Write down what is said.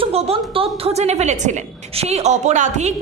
গোপন তথ্য জেনে ফেলেছিলেন। সেই অপরাধী।